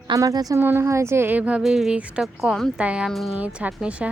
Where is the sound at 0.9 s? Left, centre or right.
Right.